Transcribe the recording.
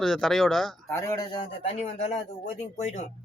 தரையோட தரையோட அந்த தண்ணி வந்தாலும் அது ஒதுங்கி போயிடும்.